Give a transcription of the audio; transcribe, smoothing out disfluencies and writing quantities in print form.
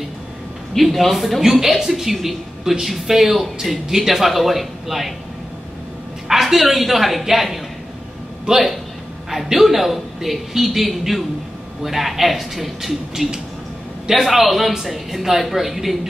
You dumb for doing You executed, but you failed to get the fuck away. Like, I still don't even know how they got him. But I do know that he didn't do what I asked him to do. That's all I'm saying. And like, bro, you didn't do.